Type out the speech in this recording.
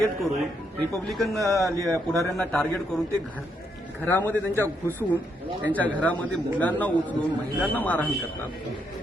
करून, Republican पुढाऱ्यांना target करून ते घरामध्ये त्यांच्या घुसून त्यांच्या घरामध्ये मुलांना उचलून महिलांना मारहाण करतात.